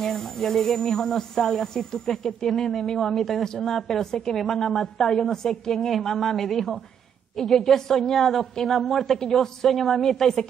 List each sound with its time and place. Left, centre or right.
0.0 s a woman's voice: centre
3.4 s a woman's voice: centre
9.2 s speech: centre
9.8 s speech: centre